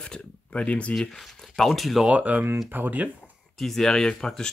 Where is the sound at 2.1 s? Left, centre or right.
Right.